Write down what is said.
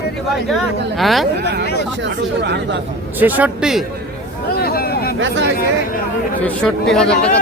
হ্যাঁ, 66, 66,000 টাকা।